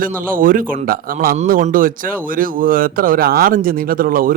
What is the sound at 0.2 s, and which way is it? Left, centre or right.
Speech, right.